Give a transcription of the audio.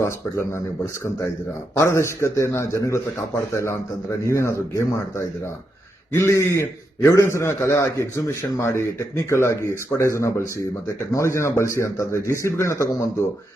Hospital ಅನ್ನ ನೀವು ಬಳಸ್ಕೊಂತ ಇದ್ದೀರಾ? ಪಾರದರ್ಶಕತೆಯನ್ನ ಜನಗಳ ಹತ್ರ ಕಾಪಾಡ್ತಾ ಇಲ್ಲ ಅಂತಂದ್ರೆ ನೀವೇನಾದ್ರೂ ಗೇಮ್ ಆಡ್ತಾ ಇದ್ದೀರಾ? ಇಲ್ಲಿ ಎವಿಡೆನ್ಸ್ ಕಲೆ ಹಾಕಿ, ಎಕ್ಸ್ಹುಮೇಷನ್ ಮಾಡಿ, ಟೆಕ್ನಿಕಲ್ ಆಗಿ ಎಕ್ಸ್ಪರ್ಟೈಸ್ ಅನ್ನ ಬಳಸಿ ಮತ್ತೆ ಟೆಕ್ನಾಲಜಿನ ಬಳಸಿ ಅಂತಂದ್ರೆ ಜೆಸಿಬಿಗಳನ್ನ ತಗೊಂಬಂದು.